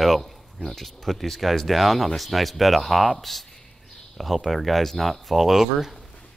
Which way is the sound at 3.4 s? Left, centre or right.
Centre.